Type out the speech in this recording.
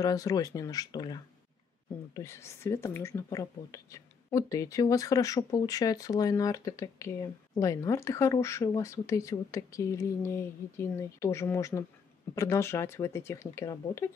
Разрозненно, что ли. Вот, то есть с цветом нужно поработать. Вот эти у вас хорошо получаются лайнарты такие. Лайнарты хорошие у вас, вот эти вот такие линии единые. Тоже можно продолжать в этой технике работать.